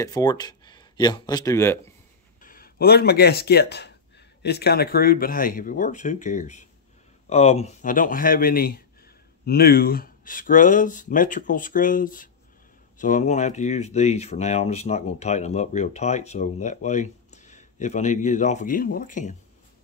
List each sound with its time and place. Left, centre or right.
0.0 s speech: centre
2.4 s speech: left